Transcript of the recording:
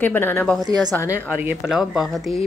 बनाना बहुत ही आसान है और ये पुलाव बहुत ही।